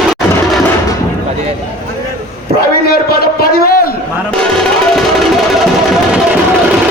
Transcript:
ప్రవీణ్ గారి పాట 10,000.